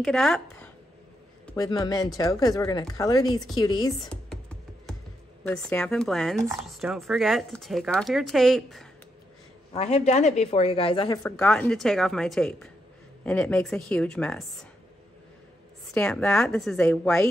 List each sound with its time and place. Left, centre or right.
0.0 s speech: centre
1.5 s speech: centre
4.1 s music: centre
5.5 s speech: centre
9.7 s speech: centre
11.3 s speech: centre
15.9 s speech: centre